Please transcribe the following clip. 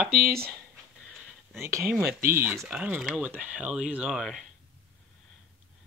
These, they came with these. I don't know what the hell these are.